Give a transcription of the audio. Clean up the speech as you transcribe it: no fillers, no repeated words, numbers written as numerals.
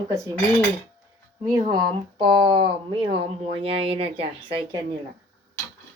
ก็สิมีหอมปอมมีหอมหัวใหญ่นะจ๊ะใส่แค่นี้ล่ะ